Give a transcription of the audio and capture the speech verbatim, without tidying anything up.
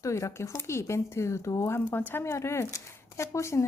또 이렇게 후기 이벤트도 한번 참여를 해보시는.